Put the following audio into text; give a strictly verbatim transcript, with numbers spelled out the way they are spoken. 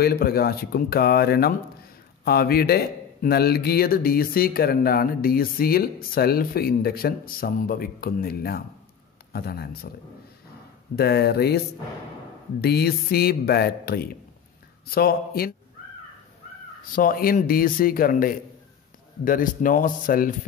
പ്രകാശിക്കും. കാരണം അവിടെ നൽകിയത് ഡി സി കറണ്ടാണ്. ഡി സിയിൽ സെൽഫ് ഇൻഡക്ഷൻ സംഭവിക്കുന്നില്ല. അതാണ് answer. There is D C battery. So in so in D C current there is no self.